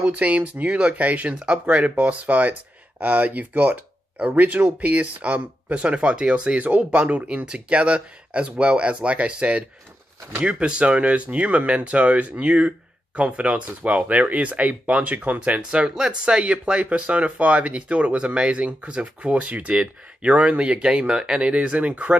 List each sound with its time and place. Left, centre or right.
0.0 s speech: right
1.4 s speech: centre